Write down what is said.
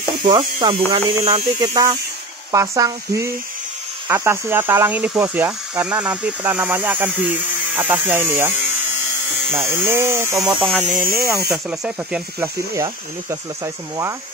Bos, sambungan ini nanti kita pasang di atasnya talang ini bos ya, karena nanti penanamannya akan di atasnya ini ya. Nah, ini pemotongannya ini yang sudah selesai bagian sebelah sini ya. Ini sudah selesai semua.